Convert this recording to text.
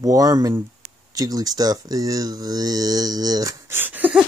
Warm and jiggly stuff.